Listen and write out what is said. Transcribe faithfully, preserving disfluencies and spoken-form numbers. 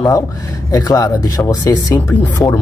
É claro, deixar você sempre informado.